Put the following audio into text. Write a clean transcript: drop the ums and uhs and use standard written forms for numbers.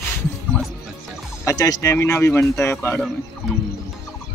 मस्त। अच्छा, स्टेमिना भी बनता है पहाड़ों में।